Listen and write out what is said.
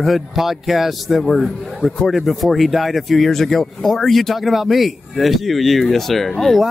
Hood podcasts that were recorded before he died a few years ago. Or are you talking about me? You, yes, sir. Oh, wow.